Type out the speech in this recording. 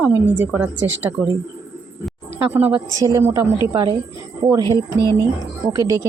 আমি নিজে করার চেষ্টা করি। এখন আবার ছেলে মোটামুটি পারে, ওর হেল্প নিয়ে নিই, ওকে ডেকে।